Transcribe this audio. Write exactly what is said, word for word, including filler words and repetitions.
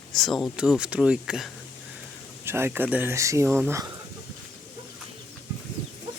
Są tu w trójkę. Czajka, Deresz i ona.